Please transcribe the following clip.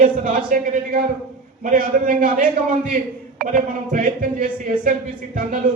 YS Rajasekhara Reddy గారు, మరి అదేవిధంగా అనేక మంది మరి మనం ప్రయత్నం చేసి ఎస్ఎల్బిసి టన్నలు.